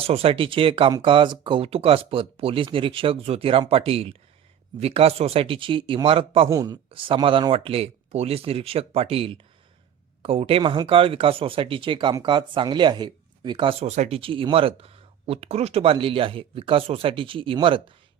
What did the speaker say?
सोसायटीचे कामकाज कौतुकास्पद, पोलीस निरीक्षक ज्योतिराम पाटील. विकास सोसायटीची इमारत पाहून समाधान वाटले, पोलीस निरीक्षक पाटील. कवठे महांकाळ विकास सोसायटीचे कामकाज चांगले आहे. विकास सोसायटीची इमारत उत्कृष्ट बांधलेली आहे. विकास सोसायटीची इमारत.